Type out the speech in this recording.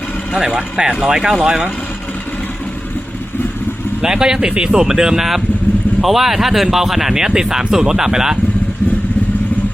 เท่าไหร่วะ800 900มั้ง และก็ยังติด4สูบเหมือนเดิมนะครับ เพราะว่าถ้าเดินเบาขนาดนี้ติด3สูบรถดับไปแล้ว